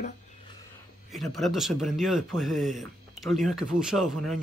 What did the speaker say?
El aparato se prendió después de... La última vez que fue usado fue en el año